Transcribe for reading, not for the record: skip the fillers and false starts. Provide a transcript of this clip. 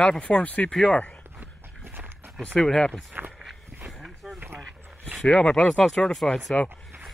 How to perform CPR. We'll see what happens. I'm certified. Yeah, my brother's not certified, so.